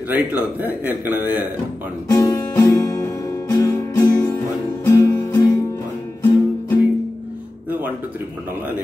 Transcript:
ரைட்டில் வந்து ஏற்கனவே 1 2 3 1 2 3 1 2 3, இது 1 2 3 போட்டோம்னா அதே.